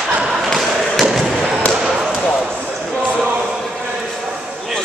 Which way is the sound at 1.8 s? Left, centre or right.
Centre.